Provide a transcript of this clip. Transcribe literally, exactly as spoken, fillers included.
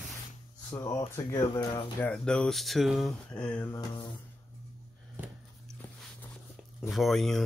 So altogether, I've got those two and um, volume.